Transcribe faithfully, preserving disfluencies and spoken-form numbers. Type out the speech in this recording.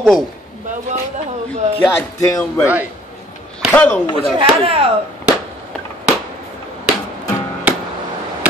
Bobo the hobo. You goddamn right. Right. Put Tell 'em what I your hat said. out.